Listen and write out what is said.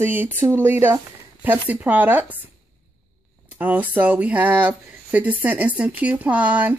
The 2-liter Pepsi products. Also, we have 50-cent instant coupon.